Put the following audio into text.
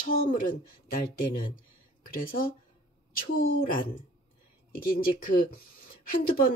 처음으로 날 때는. 그래서 초란. 이게 이제 그 한두 번.